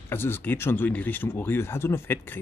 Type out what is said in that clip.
Also es geht schon so in die Richtung Oreo, ist halt so eine Fettcreme.